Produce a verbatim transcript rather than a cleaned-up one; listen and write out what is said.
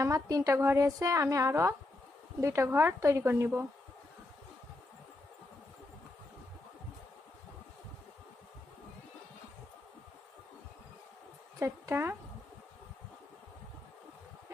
আমার তিনটা ঘর আছে, আমি আরও দুইটা ঘর তৈরি করে নিব। চারটা।